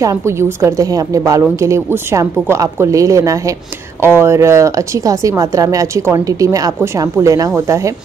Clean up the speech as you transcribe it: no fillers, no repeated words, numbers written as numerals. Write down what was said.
Shampoo use करते हैं अपने बालों के लिए, उस शैम्पू को आपको ले लेना है और अच्छी खासी मात्रा में, अच्छी क्वांटिटी में आपको शैम्पू लेना होता है।